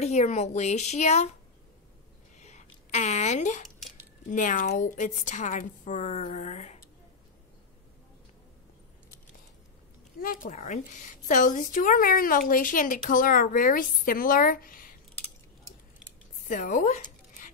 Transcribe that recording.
Here, Malaysia. And now it's time for McLaren. So these two are made in Malaysia and the color are very similar. So,